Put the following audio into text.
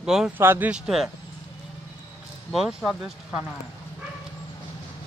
बहुत स्वादिष्ट है, बहुत स्वादिष्ट खाना है।